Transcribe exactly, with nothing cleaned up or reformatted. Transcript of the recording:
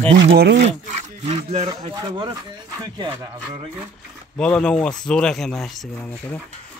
Bu boru yuzlari qaytsa borib to'kadi, Abror aka. Bola novvosi zo'r ekan mana shu sigir ham, akalar.